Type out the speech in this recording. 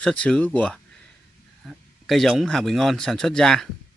Xuất xứ của cây giống hạt bưởi ngon sản xuất ra.